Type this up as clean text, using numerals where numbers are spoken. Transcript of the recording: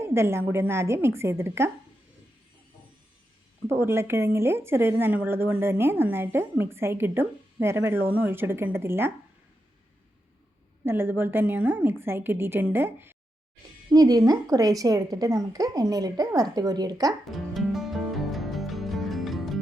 ഇതെല്ലാം കൂടി ഒന്ന് ആദ്യം മിക്സ് ചെയ്തെടുക്കാം. അപ്പോൾ ഉരുളക്കിഴങ്ങിൽ ചെറിയൊരു നനവുള്ളത് കൊണ്ട് തന്നെ നന്നായിട്ട് മിക്സായി കിട്ടും. വേറെ വെള്ളമൊന്നും ഒഴിച്ചെടുക്കേണ്ടതില്ല. നല്ലതുപോലെ തന്നെയൊന്ന് മിക്സായി കിട്ടിയിട്ടുണ്ട്. ഇനി ഇതിൽ നിന്ന് കുറേശ്ശെ എടുത്തിട്ട് നമുക്ക് എണ്ണയിലിട്ട് വറുത്ത് കോരിയെടുക്കാം.